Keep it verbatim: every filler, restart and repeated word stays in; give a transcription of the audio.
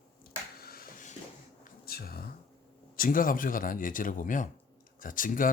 자, 증가 감소에 관한 예제를 보면, 자, 증가.